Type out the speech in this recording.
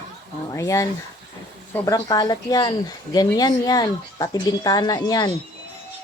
Oh, ayan. Sobrang kalat yan. Ganyan yan. Pati bintana niyan.